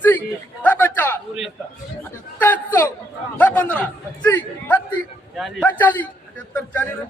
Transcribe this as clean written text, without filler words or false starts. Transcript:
80, 50, 700, 15, 80, 30, 40, 78, 40.